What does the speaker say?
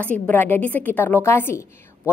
Masih berada di sekitar lokasi.